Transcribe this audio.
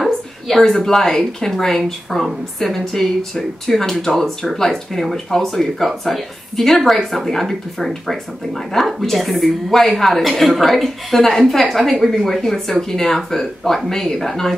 Yeah. Whereas a blade can range from $70 to $200 to replace, depending on which pole saw you've got. So if you're going to break something, I'd be preferring to break something like that, which is going to be way harder to ever break than that. In fact, I think we've been working with Silky now for, like me, about 9